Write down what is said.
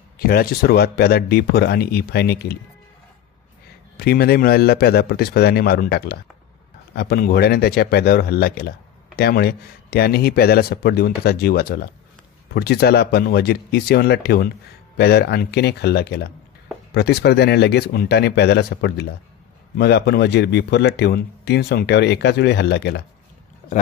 खेळाची सुरुवात प्यादा D4 आणि E5ने केली. फ्रीमध्ये मिळालेला प्यादा प्रतिस्पर्ध्याने मारून टाकला. आपण घोड्याने त्याच्या प्याद्यावर हल्ला केला, त्यामुळे त्यानेही प्याद्याला सपोर्ट देऊन त्याचा जीव वाचवला. पुढची चाल आपण वजीर E7ला ठेवून प्याद्यावर आणखीन एक हल्ला केला. प्रतिस्पर्ध्याने लगेच उंटाने प्याद्याला सपोर्ट दिला. मग आपण वजीर B4ला ठेवून तीन सोंगट्यावर एकाच वेळी हल्ला केला.